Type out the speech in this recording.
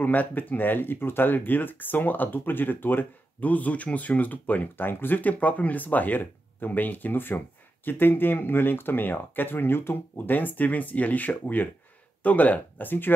Matt Bettinelli e pelo Tyler Gillett, que são a dupla diretora dos últimos filmes do Pânico, tá? Inclusive tem a própria Melissa Barrera também aqui no filme. Que tem no elenco também, ó, Kathryn Newton, o Dan Stevens e Alisha Weir. Então, galera, assim que tiver